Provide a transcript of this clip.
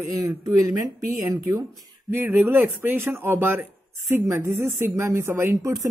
Two element P and Q. We regular expression over sigma. This is sigma means our input.